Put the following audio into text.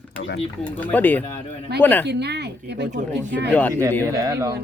วิธีปรุงก็ไม่ พอดี ธรรมดาด้วยนะ ไม่ พูดน่ะ กินง่ายแกเป็นคนกินง่าย สุดยอด แบบนี้แหละลอง